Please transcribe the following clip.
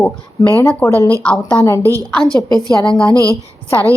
మేనకోడల్ని అవుతానండి అని చెప్పేసి అనగానే సరే.